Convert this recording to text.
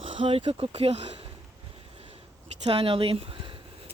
Harika kokuyor. Bir tane alayım.